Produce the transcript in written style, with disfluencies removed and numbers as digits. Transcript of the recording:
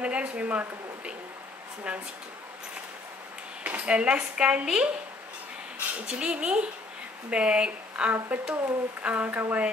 Negara, memang akan bawa beg ni. Senang sikit. Dan last sekali, actually ni bag apa tu, kawan.